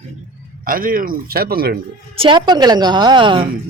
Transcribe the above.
அது சேப்பங்கிழங்கு. சேப்பங்கிழங்கா?